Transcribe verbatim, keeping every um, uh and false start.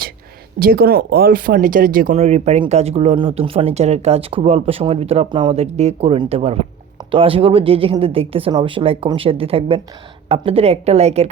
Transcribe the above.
যে কোনো অল ফার্নিচারের যে কোনো রিপেয়ারিং কাজগুলো, নতুন ফার্নিচারের কাজ খুব অল্প সময়ের ভিতরে আপনারা আমাদের দিয়ে করে নিতে পারবেন। তো আশা করবো যে যেখান থেকে দেখতেছেন অবশ্যই like, comment, share দিয়ে থাকবেন। আপনাদের একটা লাইকের।